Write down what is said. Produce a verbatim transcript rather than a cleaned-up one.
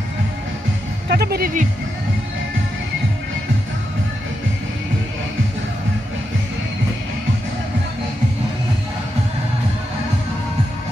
चाचा मेरी।